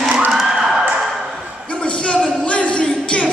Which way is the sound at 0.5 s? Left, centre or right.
Centre.